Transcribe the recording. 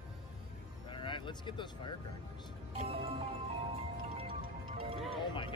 All right, let's get those firecrackers. Oh my